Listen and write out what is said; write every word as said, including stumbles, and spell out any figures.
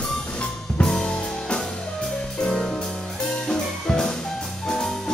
(no speech)